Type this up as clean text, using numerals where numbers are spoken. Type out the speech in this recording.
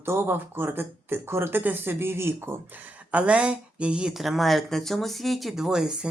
Готова вкоротити собі віку, але її тримають на цьому світі двоє.